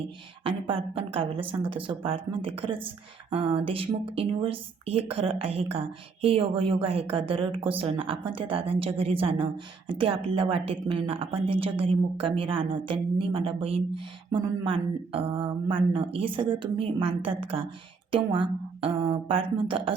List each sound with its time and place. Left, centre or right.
0.4 s a woman's voice: right